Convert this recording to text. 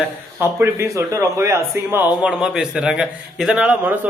அப்படி இப்படின்னு சொல்லிட்டு ரொம்பவே அசிங்கமா அவமானமா பேசுறாங்க. இதனால மனசு.